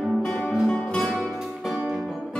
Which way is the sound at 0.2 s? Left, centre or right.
Centre.